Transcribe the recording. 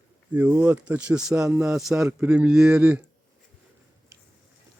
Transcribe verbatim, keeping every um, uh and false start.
І от Чесан на Ацарк прем'єрі.